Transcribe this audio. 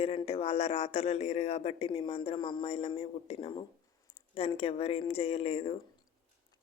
అంటే వాళ్ళ రాతలో లేరు కాబట్టి మేమందరం అమ్మాయిలమే పుట్టినాము. దానికి ఎవరు ఏం చేయలేదు.